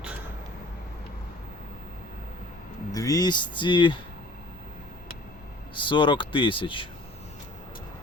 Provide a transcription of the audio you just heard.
240 тисяч.